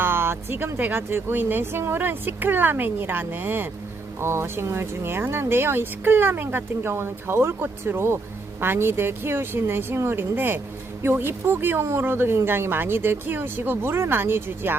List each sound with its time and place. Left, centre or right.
0.0 s speech: right